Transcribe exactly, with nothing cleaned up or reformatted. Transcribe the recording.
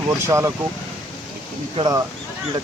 వర్షాలకు ఇక్కడ ఇక్కడ.